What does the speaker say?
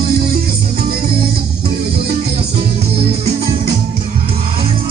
Uy, que se me.